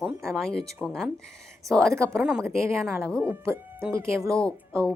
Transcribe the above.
அதை வாங்கி வச்சுக்கோங்க. ஸோ அதுக்கப்புறம் நமக்கு தேவையான அளவு உப்பு, உங்களுக்கு எவ்வளோ.